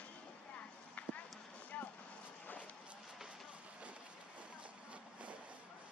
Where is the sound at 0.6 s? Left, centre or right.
Left.